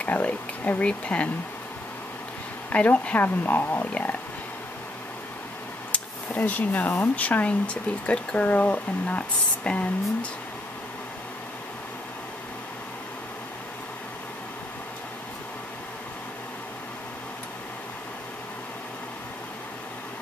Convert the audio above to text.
I like every pen. I don't have them all yet. But as you know, I'm trying to be a good girl and not spend.